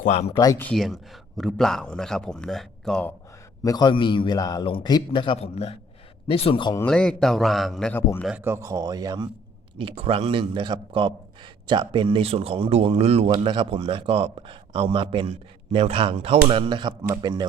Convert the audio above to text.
ความใกล้เคียงหรือเปล่านะครับผมนะก็ ไม่ค่อยมีเวลาลงคลิปนะครับผมนะ ในส่วนของเลขตารางนะครับผมนะก็ขอย้ำอีกครั้งหนึ่งนะครับ ก็ จะเป็นในส่วนของดวงล้วนๆนะครับผมนะก็เอามาเป็นแนวทางเท่านั้นนะครับ มาเป็นแนว